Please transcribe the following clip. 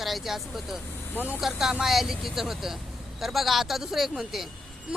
करायचे असं होतं, म्हणून करता माया लिकीचं होतं. तर बघा, आता दुसरं एक म्हणते.